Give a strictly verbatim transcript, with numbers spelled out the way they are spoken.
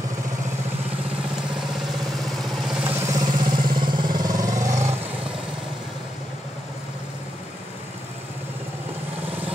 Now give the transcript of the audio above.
(no speech)